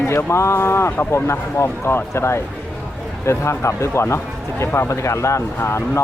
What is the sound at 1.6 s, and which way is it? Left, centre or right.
Speech, left.